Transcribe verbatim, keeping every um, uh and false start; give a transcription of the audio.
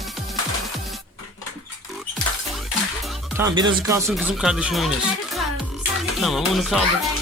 Tamam, birazı kalsın kızım, kardeşin oynasın. Tamam, onu kaldır.